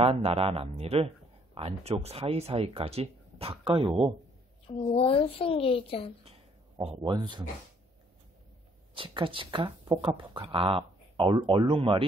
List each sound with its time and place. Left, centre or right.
0.0 s speech: centre
4.6 s a woman's voice: centre
6.9 s speech: centre
8.9 s speech: centre